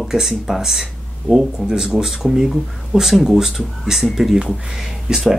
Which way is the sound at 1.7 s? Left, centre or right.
Centre.